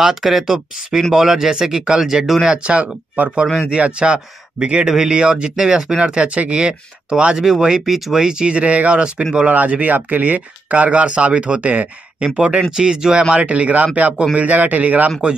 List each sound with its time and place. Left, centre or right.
0.0 s speech: centre
2.4 s speech: right
3.2 s speech: right
3.7 s speech: right
4.8 s speech: centre
5.1 s speech: right
5.6 s speech: centre
5.9 s speech: right
6.5 s speech: right
8.5 s speech: right
9.0 s speech: right
9.5 s speech: right
12.7 s speech: centre
13.3 s speech: right